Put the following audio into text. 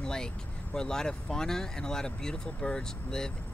Lake, where a lot of fauna and a lot of beautiful birds live.